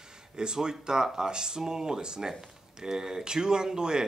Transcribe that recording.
そういった質問をですね、Q&A。